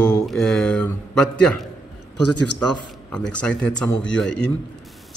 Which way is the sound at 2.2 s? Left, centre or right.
Left.